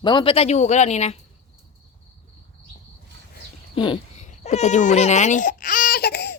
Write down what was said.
เบิ่งมันเป็นตาอยู่ก็แล้วนี่นะ เป็นตาอยู่นี่นะนี่